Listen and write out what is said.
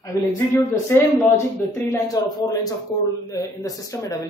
I will execute the same logic, the 3 lines or 4 lines of code in the system, and I will